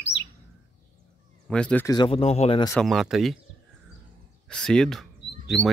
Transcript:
Mas se Deus quiser eu vou dar um rolê nessa mata aí. Cedo, de manhã.